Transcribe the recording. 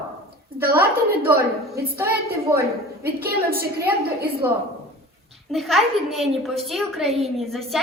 Здолати недолю, відстояти волю, відкинувши кривду і зло. Нехай віднині по всій Україні засяє.